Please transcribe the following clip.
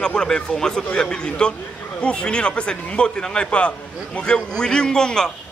Mpona bainformation tout ya Bill Clinton. Pour finir, napesa mbote na ngai pa mauvais Willy Ngonga.